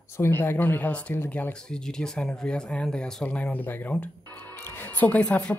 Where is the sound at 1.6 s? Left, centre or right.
Centre.